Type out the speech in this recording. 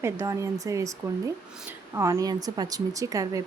పెద్ద ఆనియన్సే వేసుకోండి. ఆనియన్స్, పచ్చిమిర్చి, కరివేపాకు.